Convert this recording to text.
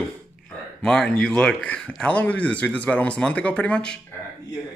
All right. Martin, you look, how long did we do this? We did this about almost a month ago, pretty much? Yeah.